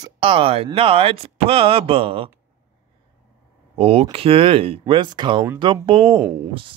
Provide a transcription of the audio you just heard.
Are not purple. Okay, let's count the balls.